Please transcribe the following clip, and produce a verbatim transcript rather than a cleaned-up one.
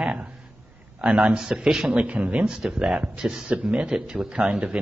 And I'm sufficiently convinced of that to submit it to a kind of